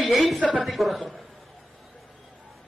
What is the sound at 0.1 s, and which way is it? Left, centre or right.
Speech, centre.